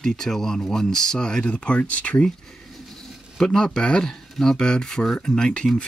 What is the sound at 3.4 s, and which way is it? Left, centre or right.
Speech, centre.